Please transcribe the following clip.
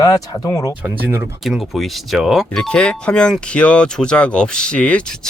자동으로 전진으로 바뀌는 거 보이시죠? 이렇게 화면 기어 조작 없이 주차